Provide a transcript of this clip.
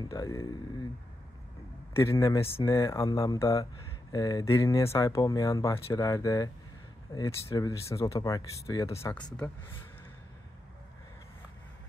Derinlemesine anlamda derinliğe sahip olmayan bahçelerde yetiştirebilirsiniz, otopark üstü ya da saksıda.